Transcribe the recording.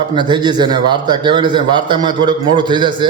આપણે થઈ ગઈ છે અને વાર્તા કહેવાની છે. વાર્તામાં થોડુંક મોડું થઈ જશે.